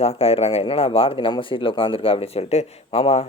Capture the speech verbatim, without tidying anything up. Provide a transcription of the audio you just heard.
Shock ஆயிடுறாங்க. என்னடா பாரதி நம்ம சீட்டில் உட்காந்துருக்கா அப்படின்னு சொல்லிட்டு, மாமா.